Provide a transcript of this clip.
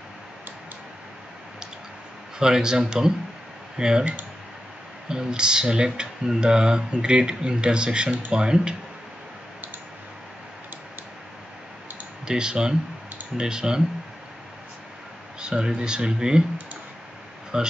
For example, here I'll select the grid intersection point, this one, this one, sorry, this will be first.